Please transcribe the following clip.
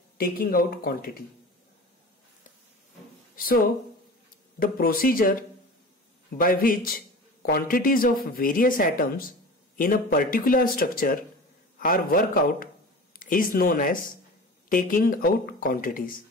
Taking out quantity. So the procedure by which quantities of various atoms in a particular structure are worked out is known as taking out quantities.